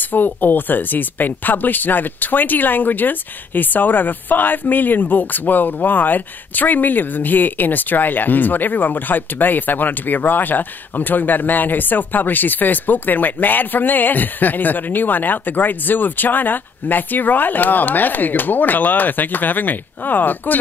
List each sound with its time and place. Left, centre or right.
0.1 s speech: left